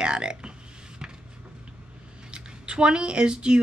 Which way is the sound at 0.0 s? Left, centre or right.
Right.